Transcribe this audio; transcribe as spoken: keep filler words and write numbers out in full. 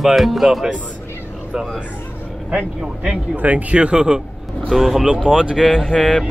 Bye, खुदा हाफिज़। Thank you, thank you, thank you. तो हम लोग पहुंच गए हैं।